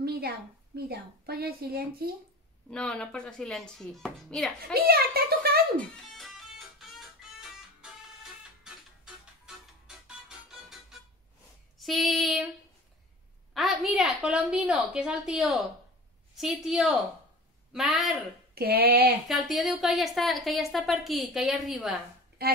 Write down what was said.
Mira-ho, mira-ho. Posa silenci. No, no posa silenci. Mira. Mira, està tocant! Sí. Ah, mira, Colombino, que és el tió. Sí, tió. Mar. Què? Que el tió diu que ja està per aquí, que ja arriba.